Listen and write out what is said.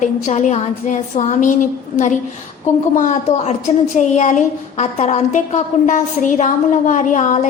పఠించాలి. ఆంజనేయ స్వామిని మరి కుంకుమతో అర్చన చేయాలి. అంతేకాకుండా శ్రీరాముల వారి ఆలయం.